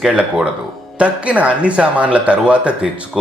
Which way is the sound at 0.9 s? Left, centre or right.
Right.